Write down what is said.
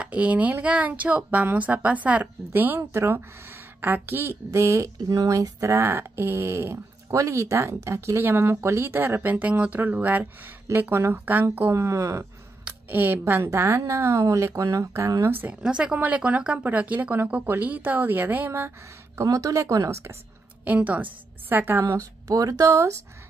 En el gancho vamos a pasar dentro aquí de nuestra colita. Aquí le llamamos colita, de repente en otro lugar le conozcan como bandana o le conozcan, no sé cómo le conozcan, pero aquí le conozco colita o diadema, como tú le conozcas. Entonces sacamos por 2.